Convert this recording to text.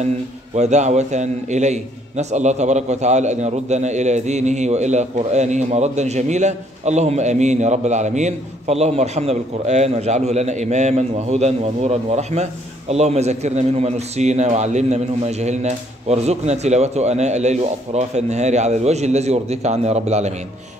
ودعوة إليه. نسأل الله تبارك وتعالى أن يردنا إلى دينه وإلى قرآنه مردا جميلا، اللهم آمين يا رب العالمين. فاللهم ارحمنا بالقرآن واجعله لنا إماما وهدى ونورا ورحمة. اللهم ذكرنا منه ما نسينا وعلمنا منه ما جهلنا، وارزقنا تلاوته آناء الليل وأطراف النهار على الوجه الذي يرضيك عنا يا رب العالمين.